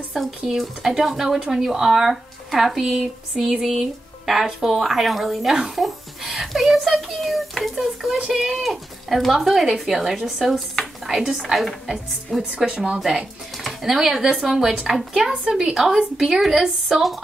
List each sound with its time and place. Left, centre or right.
0.5 s speech: centre
4.6 s music: centre
8.3 s a woman's voice: centre
13.6 s speech: centre
15.1 s a woman's voice: right
15.5 s a woman's voice: centre